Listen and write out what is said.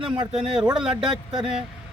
ಮಾಡ್ತಾನೆ, ರೋಡಲ್ಲಿ ಅಡ್ಡ ಹಾಕ್ತಾನೆ.